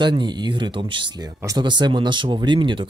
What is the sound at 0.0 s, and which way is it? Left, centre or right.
Speech, centre.